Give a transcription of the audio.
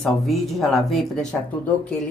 O vídeo, já lavei pra deixar tudo ok.